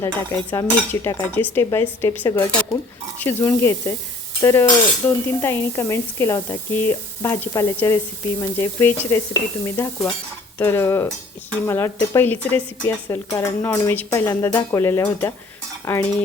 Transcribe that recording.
टाकायचा, मिरची टाकायची, step by step सगळं टाकून शिजवून घ्यायचं आहे. तर 2-3 ताईंनी कमेंट्स केला होता की भाजीपाल्याच्या रेसिपी म्हणजे व्हेज रेसिपी तुम्ही दाखवा. तर ही मला वाटते पहिलीच रेसिपी असेल, कारण नॉनव्हेज पहिल्यांदा दाखवलेल्या होत्या. आणि.